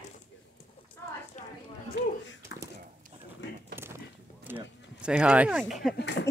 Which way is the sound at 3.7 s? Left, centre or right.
Centre.